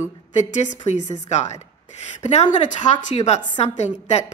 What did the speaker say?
That displeases God. But now I'm going to talk to you about something that